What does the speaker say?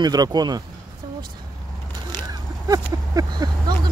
Дракона? Потому что. Долго.